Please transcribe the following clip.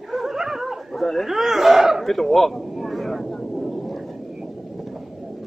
Was that it? Hit the wall.